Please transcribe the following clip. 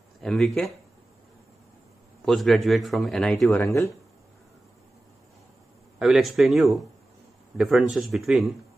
MVK, postgraduate from NIT Warangal. I will explain you differences between